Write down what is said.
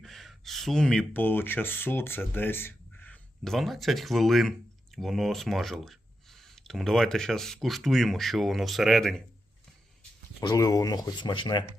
В сумі по часу це десь 12 хвилин воно смажилось. Тому давайте зараз скуштуємо, що воно всередині. Можливо, воно хоч смачне.